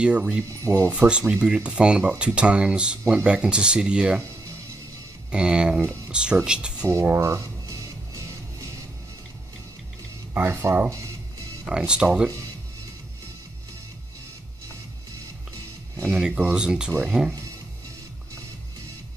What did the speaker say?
Well, first rebooted the phone about 2 times, went back into Cydia and searched for iFile. I installed it, and then it goes into right here.